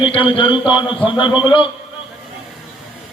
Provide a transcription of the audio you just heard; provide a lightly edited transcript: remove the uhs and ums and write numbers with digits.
ఎన్నికలు జరుగుతా ఉన్న సందర్భంలో.